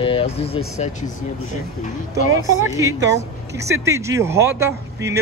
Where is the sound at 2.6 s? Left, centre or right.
Centre.